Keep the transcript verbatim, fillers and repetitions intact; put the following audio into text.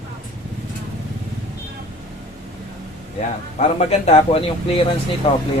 Ayan. Para maganda kung ano yung clearance nito, clearance.